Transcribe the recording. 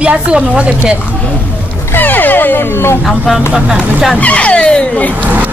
Wiase wɔ me hɔ kɛkɛ. No. Ampa ampa, metwa nto.